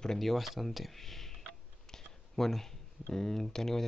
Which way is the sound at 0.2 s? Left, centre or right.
Centre.